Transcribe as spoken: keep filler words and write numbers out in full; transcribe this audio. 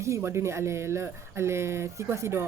ဟီဝဒနေအလေလေအလေစီကွာစီတော့။